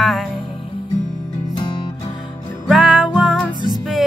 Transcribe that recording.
The right ones to speak.